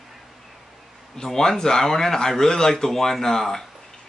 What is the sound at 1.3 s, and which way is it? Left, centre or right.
A man's voice, centre.